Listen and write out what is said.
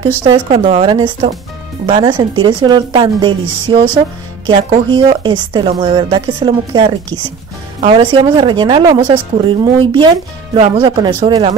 Que ustedes cuando abran esto van a sentir ese olor tan delicioso que ha cogido este lomo. De verdad que este lomo queda riquísimo. Ahora sí vamos a rellenarlo, vamos a escurrir muy bien, lo vamos a poner sobre la